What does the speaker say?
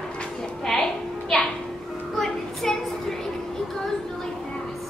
Okay? Yeah. But it sends through, it goes really fast.